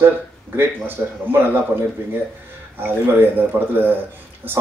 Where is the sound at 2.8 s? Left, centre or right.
Right.